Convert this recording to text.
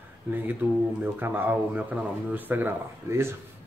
Link do meu canal, o meu canal não, meu Instagram lá, beleza?